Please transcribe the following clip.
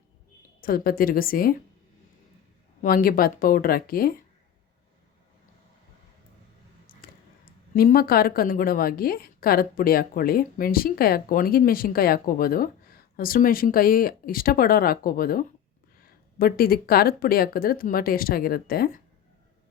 ಸ್ವಲ್ಪ ತಿರುಗಿಸಿ ವಾಂಗಿಬಾತ್ ಪೌಡ್ರ್ ಹಾಕಿ. ನಿಮ್ಮ ಖಾರಕ್ಕೆ ಅನುಗುಣವಾಗಿ ಖಾರದ ಪುಡಿ ಹಾಕ್ಕೊಳ್ಳಿ. ಮೆಣಸಿನ್ಕಾಯಿ ಒಣಗಿದ ಮೆಣಸಿನ್ಕಾಯಿ ಹಾಕ್ಕೋಬೋದು, ಹಸಿರು ಮೆಣಸಿನ್ಕಾಯಿ ಇಷ್ಟಪಡೋರು ಹಾಕ್ಕೋಬೋದು. ಬಟ್ ಇದಕ್ಕೆ ಖಾರದ ಪುಡಿ ಹಾಕಿದ್ರೆ ತುಂಬ ಟೇಸ್ಟಾಗಿರುತ್ತೆ.